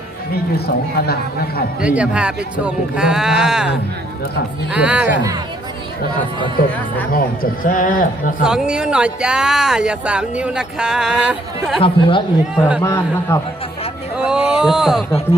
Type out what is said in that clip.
มีอยู่สองคณะนะครับ เดี๋ยวจะพาไปชมค่ะ นะครับมีเครื่องใส่นะครับกระต้มห้องแซ่บๆนะครับ 2 นิ้วหน่อยจ้า อย่า3 นิ้วนะคะ ครับเหลืออีกประมาณนะครับ โอ้ 7-8 นาที